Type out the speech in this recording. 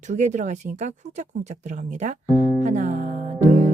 두 개 들어가 있으니까 쿵짝쿵짝 들어갑니다. 하나, 둘.